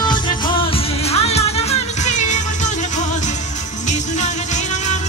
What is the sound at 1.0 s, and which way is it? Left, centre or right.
Music, centre.